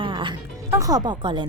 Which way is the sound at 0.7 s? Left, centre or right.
Right.